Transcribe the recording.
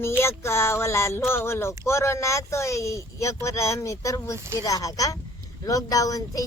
એક ઓલો કોરોના હતો, એક વાર અમે તરબૂચ કર્યા હા કા લોકડાઉન થઈ.